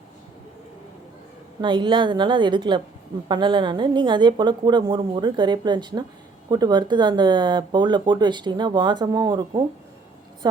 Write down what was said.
நான் இல்லாததுனால அதை எடுக்கலை, பண்ணலை நான். நீங்கள் அதே போல் கூட மொறு மொறு கறிவேப்பிலை இருந்துச்சுன்னா போட்டு வறுத்தது அந்த பவுலில் போட்டு வச்சிட்டிங்கன்னா வாசமாகவும் இருக்கும்.